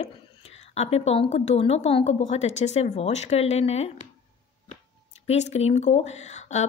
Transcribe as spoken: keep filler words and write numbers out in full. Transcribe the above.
आपने पाँव को, दोनों पाँव को बहुत अच्छे से वॉश कर लेना है। फिर इस क्रीम को।